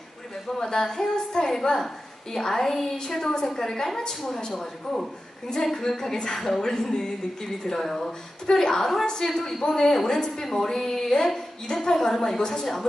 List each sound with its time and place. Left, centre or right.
0.5 s a woman's voice: centre
4.5 s a woman's voice: centre